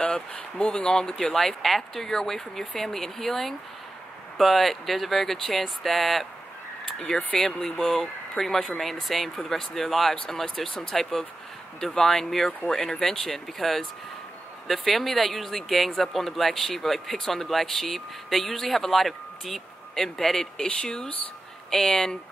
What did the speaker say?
Of moving on with your life after you're away from your family and healing, but there's a very good chance that your family will pretty much remain the same for the rest of their lives unless there's some type of divine miracle or intervention, because the family that usually gangs up on the black sheep or like picks on the black sheep, they usually have a lot of deep embedded issues, and